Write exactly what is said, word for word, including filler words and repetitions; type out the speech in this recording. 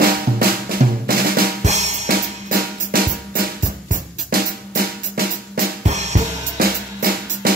(no speech)